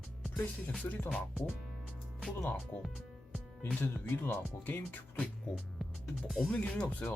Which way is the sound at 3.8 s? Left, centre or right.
Left.